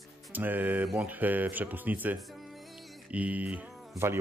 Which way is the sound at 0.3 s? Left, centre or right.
Centre.